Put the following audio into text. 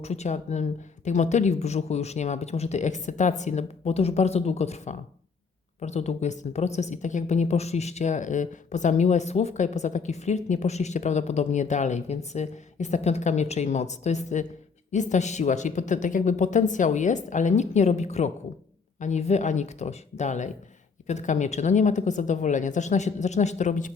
Uczucia, tych motyli w brzuchu już nie ma, być może tej ekscytacji, no bo to już bardzo długo trwa. Bardzo długo jest ten proces i tak jakby nie poszliście poza miłe słówka i poza taki flirt, nie poszliście prawdopodobnie dalej, więc jest ta piątka mieczy i moc. To jest ta siła, czyli tak jakby potencjał jest, ale nikt nie robi kroku. Ani wy, ani ktoś dalej. I piątka mieczy. No nie ma tego zadowolenia. Zaczyna się to robić.